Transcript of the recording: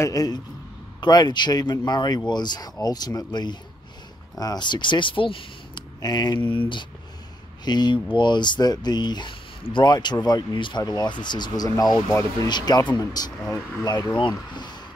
Great achievement. Murray was ultimately successful, and he was that the right to revoke newspaper licenses was annulled by the British government later on.